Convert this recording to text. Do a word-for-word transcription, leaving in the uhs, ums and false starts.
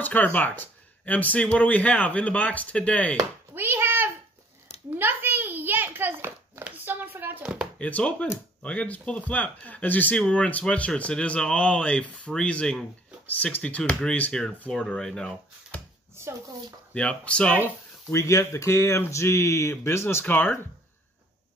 Card box. M C, what do we have in the box today? We have nothing yet because someone forgot to open it. It's open. I gotta just pull the flap. As you see, we're wearing sweatshirts. It is all a freezing sixty-two degrees here in Florida right now. So cold. Yep. So we get the K M G business card.